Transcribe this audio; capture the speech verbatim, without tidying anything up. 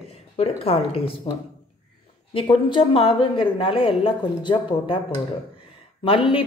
ஒரு கால் டீஸ்பூன். இது கொஞ்சம் மாவுங்கிறதுனால எல்லாம் கொஞ்சம் போட்டால் போதும். மல்லி.